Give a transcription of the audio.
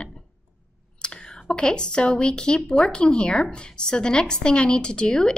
Okay, so we keep working here. So the next thing I need to do